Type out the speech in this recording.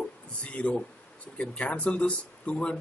0. So we can cancel this 2 and